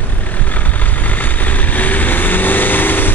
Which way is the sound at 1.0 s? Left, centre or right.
Left.